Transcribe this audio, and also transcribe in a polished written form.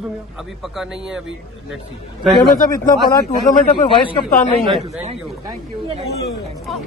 अभी पक्का नहीं है, अभी let's see. Chairman साहब, इतना बड़ा टूर्नामेंट है, कोई वाइस कप्तान नहीं है। Thank you.